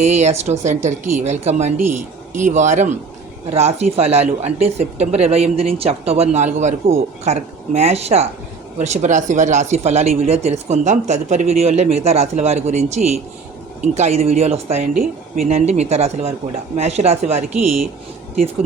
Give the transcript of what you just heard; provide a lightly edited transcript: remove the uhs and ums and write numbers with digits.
Astro సెంటర్కి welcome అండి. ఈ వారం రాశి ఫలాలు అంటే సెప్టెంబర్ 28 నుంచి అక్టోబర్ 4 వరకు మేష వృషభ రాశి వారి రాశి ఫలాలు ఈ వీడియో తెలుసుకుందాం. తదుపరి వీడియోలో మిగతా రాశుల వారి గురించి ఇంకా 5 వీడియోలు వస్తాయండి, వినండి. మిగతా రాశుల వారు కూడా. మేష రాశి వారికి తీసుకుందాం.